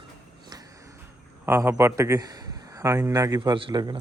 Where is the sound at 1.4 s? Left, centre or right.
Centre.